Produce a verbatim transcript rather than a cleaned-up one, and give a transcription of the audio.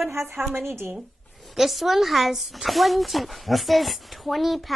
One has how many, Dean? This one has twenty. It says twenty pounds.